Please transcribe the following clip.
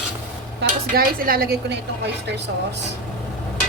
Tapos guys, ilalagay ko na itong oyster sauce.